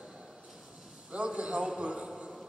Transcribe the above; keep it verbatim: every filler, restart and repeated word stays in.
Welke helper?